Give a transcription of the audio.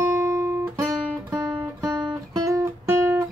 (no speech)